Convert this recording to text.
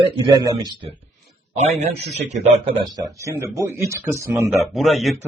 İlerlemiştir. Aynen şu şekilde arkadaşlar. Şimdi bu iç kısmında bura yırtılmış.